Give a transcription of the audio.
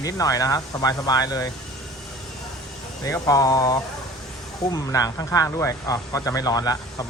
นิดหน่อยนะครับ สบายๆเลย นี่ก็พอ หุ้มหนังข้างๆด้วยอ๋อก็จะไม่ร้อนละส